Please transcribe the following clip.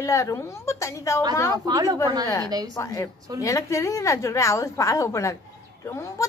இல்ல ரொம்ப தண்ணி தாகமா குடிக்க பாருங்க. எனக்கு தெரிஞ்சு நான் சொல்றேன், அவர் ஃபாலோ பண்ணாரு. ரொம்ப.